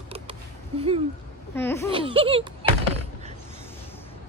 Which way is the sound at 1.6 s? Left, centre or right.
Centre.